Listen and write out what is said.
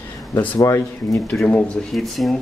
That's why we need to remove the heatsink.